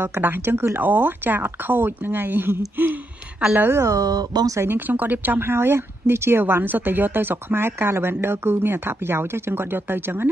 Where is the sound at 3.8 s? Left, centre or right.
Right.